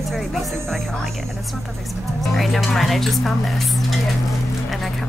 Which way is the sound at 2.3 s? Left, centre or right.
Centre.